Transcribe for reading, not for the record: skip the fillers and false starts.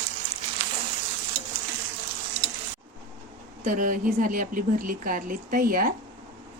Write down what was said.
तर ही झाली आपली भरली कारली तयार.